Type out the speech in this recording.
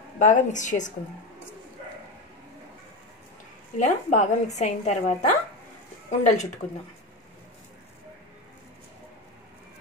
బాగా మిక్స్ చేసుకుందాం. ఇలా బాగా మిక్స్ అయిన తర్వాత ఉండలు చుట్టుకుందాం.